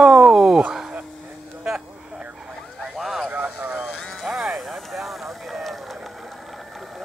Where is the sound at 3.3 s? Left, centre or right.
Right.